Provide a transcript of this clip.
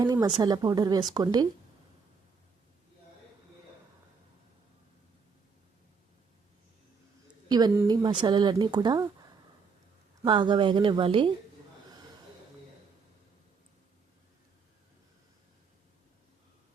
Masala powder వేసుకోండి. ఇవన్నీ మసాలాలన్నీ కూడా బాగా వేగనివ్వాలి.